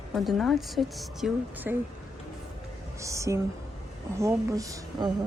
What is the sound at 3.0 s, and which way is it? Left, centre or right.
Speech, centre.